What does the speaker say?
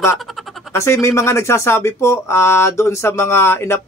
Kasi may mga nagsasabi po doon sa mga.